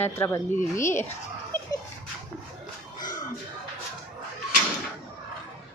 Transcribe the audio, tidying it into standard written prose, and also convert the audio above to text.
ಹತ್ರ ಬಂದಿದ್ದೀವಿ.